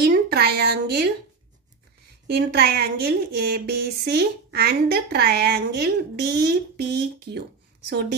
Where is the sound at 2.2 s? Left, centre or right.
Right.